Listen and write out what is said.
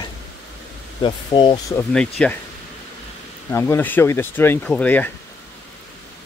The force of nature. Now I'm going to show you this drain cover here.